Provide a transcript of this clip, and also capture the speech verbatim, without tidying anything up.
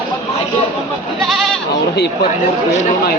ಅವರು ಇಪ್ಪತ್ತ್ಮೂರು ಕೇಳಿದ್ರು ನಾ.